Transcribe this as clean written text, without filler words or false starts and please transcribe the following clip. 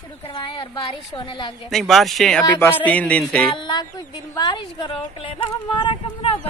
शुरू करवाएं और बारिश होने लग जाए। नहीं, बारिशें अभी बस 3 दिन थे। अल्लाह कुछ दिन बारिश को रोक लेना, हमारा कमरा।